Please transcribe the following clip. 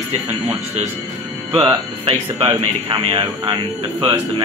Different monsters, but the Face of Boe made a cameo, and the first of